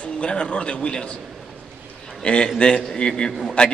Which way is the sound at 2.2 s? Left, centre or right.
Left.